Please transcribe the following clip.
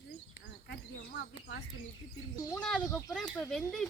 காட்டிக்கோமா, அப்படியே பாஸ் பண்ணிட்டு திரும்ப மூணாவது கொப்பரை இப்போ வெந்து.